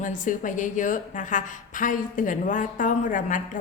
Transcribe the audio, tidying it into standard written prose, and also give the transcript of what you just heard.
เงินซื้อไปเยอะๆนะคะไพ่เตือนว่าต้องระมัดระ